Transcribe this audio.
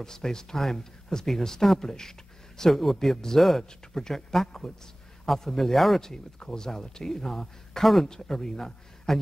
Of space-time has been established, so it would be absurd to project backwards our familiarity with causality in our current arena and